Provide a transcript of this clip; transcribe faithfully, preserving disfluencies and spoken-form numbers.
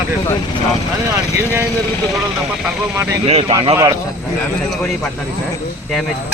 కానీ ఆడికి ఏం న్యాయం జరుగుతుందో చూడాలి తప్ప తక్కువ మాట ఎగురు కంగారు పడ చచ్చిపోయి పద్నాలుగు సార్ డ్యామేజ్.